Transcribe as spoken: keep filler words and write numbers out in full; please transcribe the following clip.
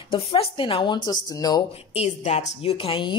The first thing I want us to know is that you can